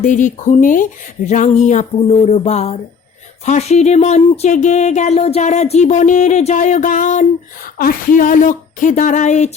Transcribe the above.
খুনে রাঙিয়া পুনর্বার। ফাঁসির মঞ্চে গেয়ে গেল যারা জীবনের জয়গান, আসি অলক্ষ্যে দাঁড়ায়।